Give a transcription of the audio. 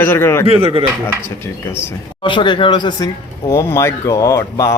হাজার করে রাখবেন। 2000 করে রাখবো। আচ্ছা ঠিক আছে। দর্শক এখানে রয়েছে সিং, ও মাই গড, বা।